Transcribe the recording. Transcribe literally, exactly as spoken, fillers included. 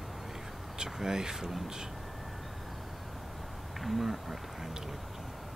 Even twijfelend. Maar uiteindelijk dan.